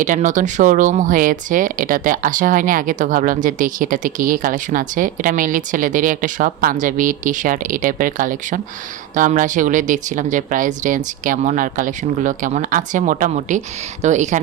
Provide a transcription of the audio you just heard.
এটা নতুন শোরুম হয়েছে, এটাতে আসা হয়নি আগে, তো ভাবলাম যে দেখি এটাতে কী কী কালেকশন আছে। এটা মেইনলি ছেলেদেরই একটা shop, panjabi, T shirt এই টাইপের কালেকশন। তো আমরা সেগুলো দেখছিলাম যে প্রাইস রেঞ্জ কেমন আর কালেকশনগুলো কেমন আছে মোটামুটি। তো এখানে।